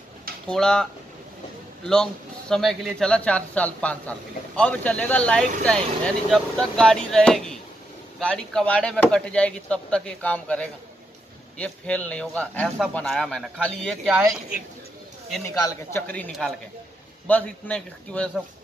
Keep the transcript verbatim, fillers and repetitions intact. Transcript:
थोड़ा लॉन्ग समय के लिए चला, चार साल पाँच साल के लिए। अब चलेगा लाइफ टाइम, यानी जब तक गाड़ी रहेगी, गाड़ी कबाड़े में कट जाएगी तब तक ये काम करेगा, ये फेल नहीं होगा। ऐसा बनाया मैंने। खाली ये क्या है, ये, ये निकाल के, चक्री निकाल के, बस इतने की वजह से।